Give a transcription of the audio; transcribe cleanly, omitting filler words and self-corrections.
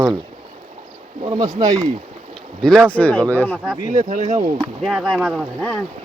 বড় মাছ নাই। বিলে আছে, ভালোই আছে। বিলে থাকলে খাবো। দেখা যায় মাঝে মাঝে না।